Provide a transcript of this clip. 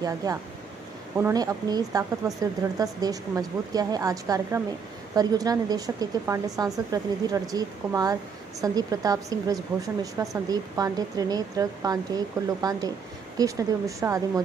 किया गया। उन्होंने अपनी ताकत व दृढ़ता से देश को मजबूत किया है। आज कार्यक्रम में परियोजना निदेशक के पांडे, सांसद प्रतिनिधि रणजीत कुमार, संदीप प्रताप सिंह, बृजभूषण मिश्रा, संदीप पांडे, त्रिनेत्र पांडे, कुल्लू पांडे, कृष्णदेव मिश्रा आदि।